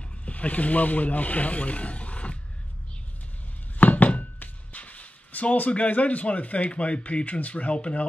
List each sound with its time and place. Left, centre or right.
0.2 s speech: left
3.7 s a sound: left
4.7 s speech: left